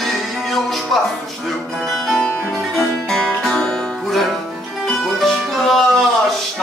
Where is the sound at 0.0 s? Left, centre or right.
Centre.